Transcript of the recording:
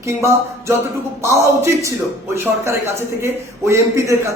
কিংবা যতটুকু পাওয়া উচিত ছিল ওই সরকারের কাছে থেকে, ওই এমপিদের কাছ।